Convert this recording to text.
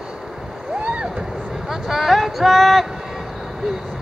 Patrick.